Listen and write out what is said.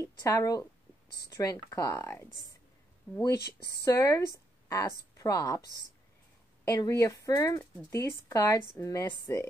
Tarot Strength cards, which serves as props and reaffirm this card's message.